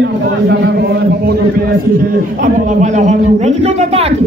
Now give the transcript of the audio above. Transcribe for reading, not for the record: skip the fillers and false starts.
A bola já vai bola a favor do PSG. A bola vai lá no grande contra-ataque.